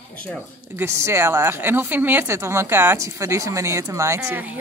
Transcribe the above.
Gesellich. Gesellich. En hoe fynt Meerte it om in kaartsje foar dizze menear te meitsjen?